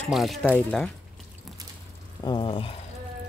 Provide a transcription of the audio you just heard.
ಮಾಡ್ತಾ ಇಲ್ಲ.